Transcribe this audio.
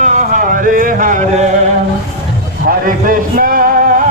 Hare Hare, Hare Krishna.